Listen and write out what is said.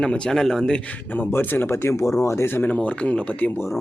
நம்ம சேனலில் வந்து நம்ம பேர்ட்ஸுங்களை பற்றியும் போடுறோம், அதே சமயம் நம்ம ஒர்க்குங்களை பற்றியும் போடுறோம்.